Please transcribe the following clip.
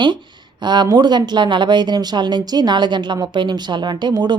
3 గంటల 45 నిమిషాల నుంచి 4 గంటల 30 నిమిషాలు అంటే 3.